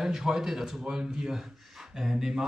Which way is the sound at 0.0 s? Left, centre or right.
Centre.